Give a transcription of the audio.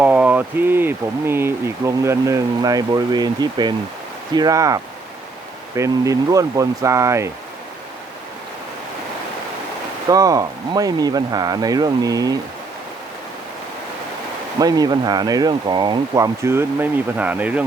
ที่ผมมีอีกโรงเรือนหนึ่งในบริเวณที่เป็นที่ราบ เป็นดินร่วนปนทราย ก็ไม่มีปัญหาในเรื่องนี้ ไม่มีปัญหาในเรื่องของความชื้น ไม่มีปัญหาในเรื่อง